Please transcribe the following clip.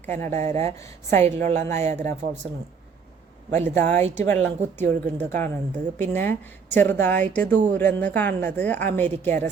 കാനഡയുടെ സൈഡിലുള്ള നയാഗ്ര ഫോൾസാണ്. വലുതായിട്ട് വെള്ളം കുത്തിയൊഴുകുന്നത് കാണുന്നത്. പിന്നെ ചെറുതായിട്ട് ദൂരെ നിന്ന് കാണുന്നത് അമേരിക്കയുടെ.